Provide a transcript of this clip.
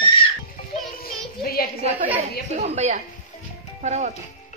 भैया के साथ शिवम भैया। फराव।